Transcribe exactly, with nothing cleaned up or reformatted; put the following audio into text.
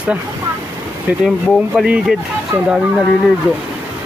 So ito yung buong paligid. So ang daming naliligo.